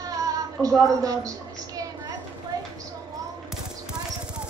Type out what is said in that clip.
Oh God, oh God. To this game. I haven't played for so long. I'm surprised I've got.